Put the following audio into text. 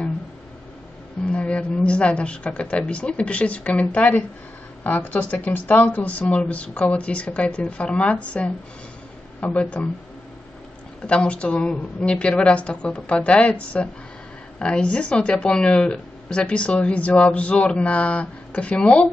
Наверное, не знаю даже, как это объяснить. Напишите в комментариях, кто с таким сталкивался, может быть, у кого-то есть какая-то информация об этом. Потому что мне первый раз такое попадается. Единственное, вот я помню, записывала видеообзор на Кофемол.